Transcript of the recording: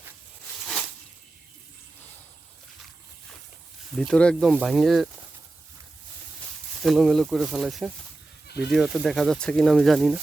ভিতরে একদম ভাঙে এলোমেলো করে ফেলাইছে। ভিডিওতে দেখা যাচ্ছে কিনা আমি জানি না।